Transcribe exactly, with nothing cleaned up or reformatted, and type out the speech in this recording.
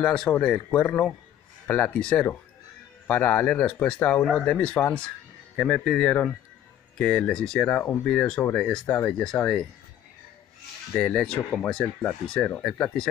Hablar sobre el cuerno platicero para darle respuesta a uno de mis fans que me pidieron que les hiciera un video sobre esta belleza de, de helecho como es el platicero. El platicero.